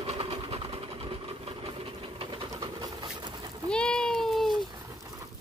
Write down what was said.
Yay!